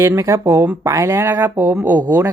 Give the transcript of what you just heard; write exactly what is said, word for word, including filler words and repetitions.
จนไหมครับผมไปแล้วนะครับผมโอ้โหนะ